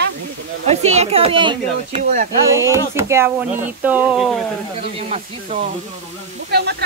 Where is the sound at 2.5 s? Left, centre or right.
Centre.